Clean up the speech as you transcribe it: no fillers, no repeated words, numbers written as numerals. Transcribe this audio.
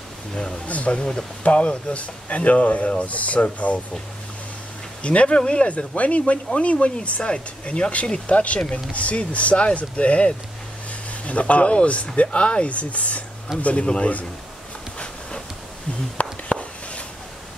Yeah. Unbelievable, the power of those animals. Yeah, they are so powerful. You never realize that only when you're inside and you actually touch them and you see the size of the head and the claws, the eyes, it's unbelievable. Amazing.